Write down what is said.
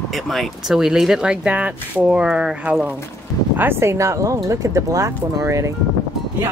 It might. So we leave it like that for how long? I say not long. Look at the black one already. Yeah.